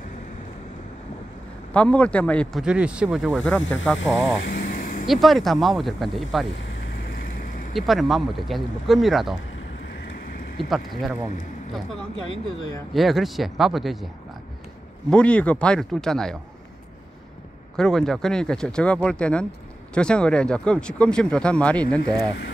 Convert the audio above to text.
밥 먹을 때만 이 부주리 씹어주고 그러면 될 것 같고, 이빨이 다 마모될 건데, 이빨이 마모돼. 계속 뭐 껌이라도 이빨 계속 열어보면. 예. 딱딱한 게 아닌데도요. 예, 그렇지. 마모 되지. 물이 그 바위를 뚫잖아요. 그리고 이제 그러니까 제가 볼 때는 저 생각을 해. 이제 껌 씹으면 좋다는 말이 있는데.